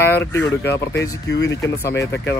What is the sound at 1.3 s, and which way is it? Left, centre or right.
Speech, left.